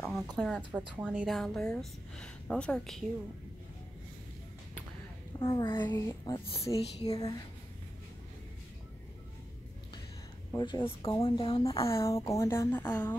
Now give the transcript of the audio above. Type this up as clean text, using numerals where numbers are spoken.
On clearance for $20. Those are cute. All right, let's see here. We're just going down the aisle, going down the aisle.